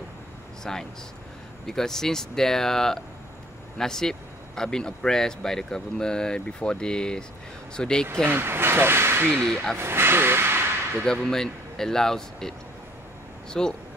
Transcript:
Science. Because since their nasib have been oppressed by the government before this, so they can talk freely after the government allows it. So.